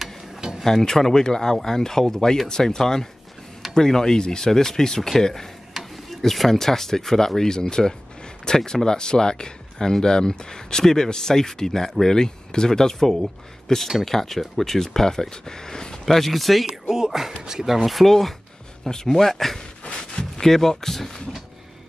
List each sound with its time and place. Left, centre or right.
0.8 s speech: centre
16.6 s speech: centre